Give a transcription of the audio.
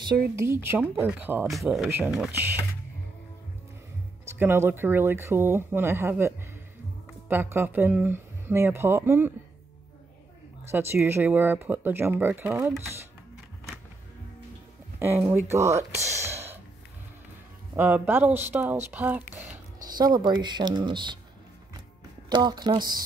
So the jumbo card version, which it's gonna look really cool when I have it back up in the apartment. So that's usually where I put the jumbo cards. And we got a Battle Styles pack, Celebrations, Darkness.